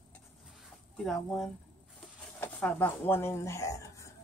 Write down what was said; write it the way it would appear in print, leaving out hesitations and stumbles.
You got one, probably about 1.5.